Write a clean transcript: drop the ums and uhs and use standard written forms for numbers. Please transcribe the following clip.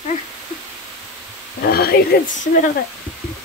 Oh, you can smell it.